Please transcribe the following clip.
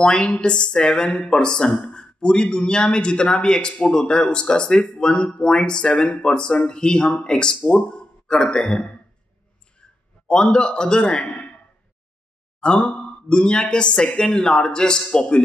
0.7%। पूरी दुनिया में जितना भी एक्सपोर्ट होता है उसका सिर्फ 1.7% ही हम एक्सपोर्ट करते हैं। On the other hand, हम दुनिया के सेकेंड लार्जेस्ट